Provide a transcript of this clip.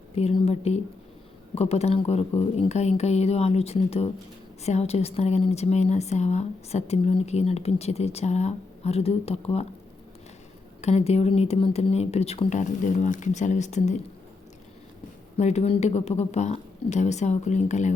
పేరును బట్టి, గొప్పతనం కొరకు ఇంకా ఇంకా ఏదో ఆలోచనతో సేవ చేస్తున్నారు. కానీ నిజమైన సేవ సత్యంలోనికి నడిపించేది చాలా అరుదు, తక్కువ. కానీ దేవుడు నీతిమంతుల్ని పిలుచుకుంటారు, దేవుని వాక్యం సెలవిస్తుంది. మరి ఇటువంటి గొప్ప గొప్ప దైవ సేవకులు ఇంకా.